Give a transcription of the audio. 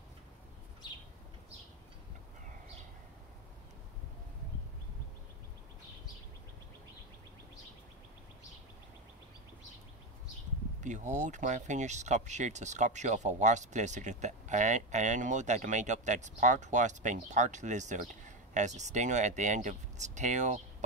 Behold my finished sculpture. It's a sculpture of a wasp lizard, an animal that made up that's part wasp and part lizard. Has a stinger at the end of its tail.